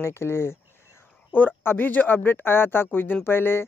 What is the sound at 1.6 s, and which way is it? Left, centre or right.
Speech, left.